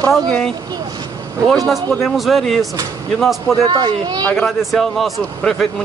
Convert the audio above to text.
Para alguém. Hoje nós podemos ver isso e o nosso poder está aí. Agradecer ao nosso prefeito.